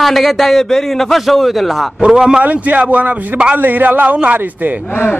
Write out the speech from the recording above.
Naga daaya beerihii nafasha u idin lahaa. War waa maalintii Abwaan Abshir Bacad la yidhi Allah u naxariistee.